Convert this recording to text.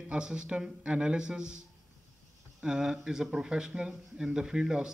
A system analysis is a professional in the field of